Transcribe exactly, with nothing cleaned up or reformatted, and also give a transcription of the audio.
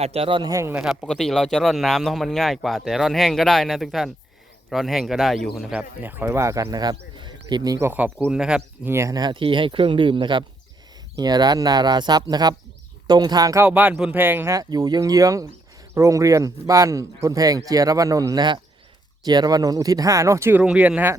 อาจจะร่อนแห้งนะครับ ปกติเราจะร่อนน้ำเนาะมันง่ายกว่า แต่ร่อนแห้งก็ได้นะทุกท่าน ร่อนแห้งก็ได้อยู่นะครับเนี่ยคอยว่ากันนะครับคลิปนี้ก็ขอบคุณนะครับเฮียนะฮะที่ให้เครื่องดื่มนะครับ เฮียร้านนาราซับนะครับ ตรงทางเข้าบ้านพลแพงนะฮะอยู่เยื้องๆโรงเรียนบ้านพลแพงเจียรวนนท์นะฮะ เจียรวนนท์อุทิศห้าเนาะชื่อโรงเรียนนะฮะ